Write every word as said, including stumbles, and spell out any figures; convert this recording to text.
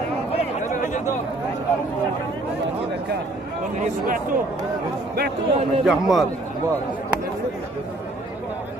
حاج أحمد.